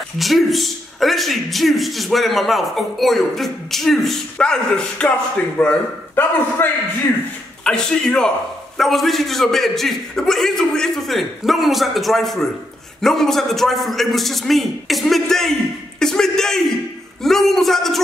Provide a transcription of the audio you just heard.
Juice. Literally juice just went in my mouth of oil. Just juice. That is disgusting, bro. That was straight juice. I shit you not. That was literally just a bit of juice. But here's the thing. No one was at the drive-thru. No one was at the drive-thru. It was just me. It's midday. It's midday. No one was at the